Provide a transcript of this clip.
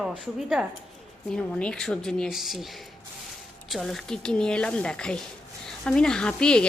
অসুবিধা, এখানে অনেক সবজি নিয়ে এসেছি। চলো কী কী নিয়ে এলাম দেখাই। আমি না হাঁপিয়ে।